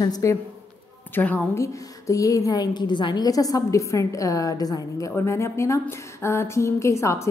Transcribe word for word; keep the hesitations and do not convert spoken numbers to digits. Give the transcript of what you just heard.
पे चढ़ाऊँगी। तो ये है इनकी डिज़ाइनिंग। अच्छा, सब डिफरेंट डिज़ाइनिंग है और मैंने अपने ना थीम के हिसाब से।